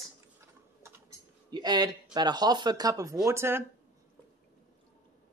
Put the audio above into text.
You add about a half a cup of water.